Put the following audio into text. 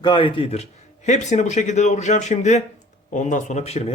Gayet iyidir. Hepsini bu şekilde doğrayacağım şimdi. Ondan sonra pişirmeye.